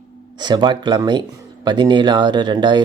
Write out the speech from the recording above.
செவ்வாய்க்கிழமை 17/6.